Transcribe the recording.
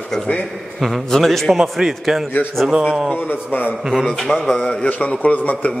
זאת אומרת, יש פה מפריד, כן? יש פה מפריד כל הזמן, כל הזמן, ויש לנו כל הזמן.